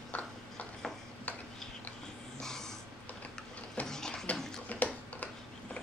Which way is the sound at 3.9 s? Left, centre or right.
Centre.